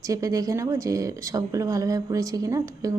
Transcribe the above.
চেপে দেখে নেবো যে সবগুলো ভালোভাবে পুড়েছে কিনা। তো বেগুন।